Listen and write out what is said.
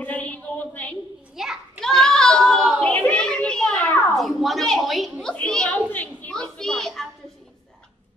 You gonna eat the whole thing? Yeah. No! Sam eats the bar. Do you want a point? We'll see. Eat the whole thing. We'll see after she eats that.